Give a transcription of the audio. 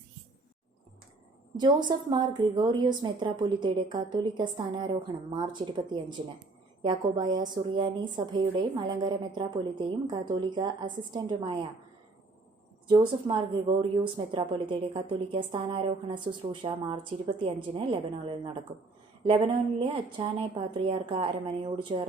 Joseph Mar Gregorios മെത്രാപ്പൊലിത്തയുടെ കാത്തോലിക്ക സ്ഥാനാരോഹണം March 25-ന്. Yakobaya സുറിയാനി സഭയുടെ Malankara മെത്രാപ്പൊലിത്തയും കാത്തോലിക്ക അസിസ്റ്റന്റുമായ Joseph Mar Gregorios മെത്രാപ്പൊലിത്തയുടെ കത്തോലിക്ക സ്ഥാനാരോഹണ ശുശ്രൂഷ മാർച്ച് 25-ന് ലെബനോനിൽ നടക്കും. ലെബനോനിലെ അച്ചാനെ പാത്രിയാർക്ക അരമനയോട് ചേർന്ന്.